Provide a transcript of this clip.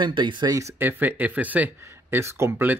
66 FFC es completamente.